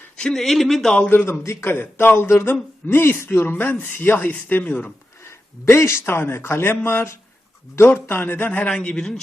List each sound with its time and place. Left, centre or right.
0.2 s speech: centre
1.1 s speech: left
5.2 s a man's voice: left; by 9.2 s centre